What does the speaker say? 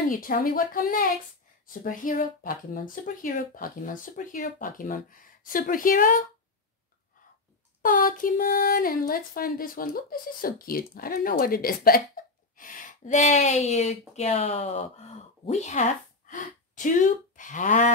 You tell me what comes next. Superhero, Pokemon, superhero, Pokemon, superhero, Pokemon, superhero, Pokemon. And let's find this one. Look, this is so cute. I don't know what it is, but there you go. We have two packs.